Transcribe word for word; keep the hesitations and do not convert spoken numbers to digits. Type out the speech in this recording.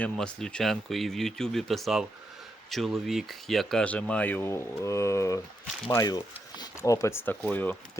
Маслюченко, і в Ютубі писав чоловік, я, каже, маю, е, маю опит з такою.